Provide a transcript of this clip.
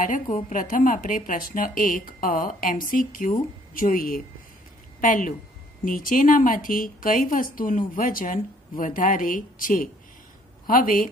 બાળકો, પ્રથમ આપણે પ્રશ્ન 1 અ MCQ જોઈએ. પહેલું, નીચેનામાંથી કઈ વસ્તુનું વજન વધારે છે? હવે.